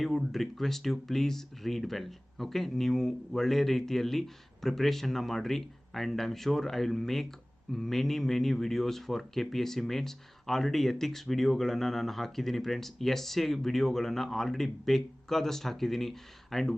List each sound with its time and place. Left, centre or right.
0.0 s speech: centre